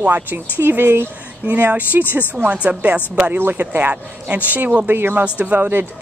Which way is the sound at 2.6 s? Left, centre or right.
Right.